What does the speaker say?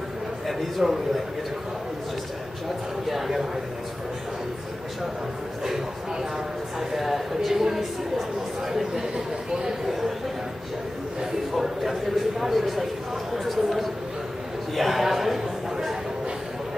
And these are only like, we had to crop these just to headshots, but we have a really nice full body. I shot I bet. But when you see this, when you see it in the format. Oh, definitely. It was about, it was like, which was the one? Yeah. That one?